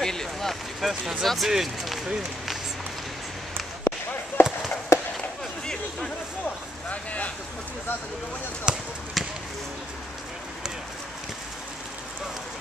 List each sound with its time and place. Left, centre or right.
0.0 s a sound: centre
1.2 s speech: centre
4.4 s fireworks: left
4.9 s chop: left
6.9 s a sound: left
8.7 s speech: centre
9.2 s basketball bounce: centre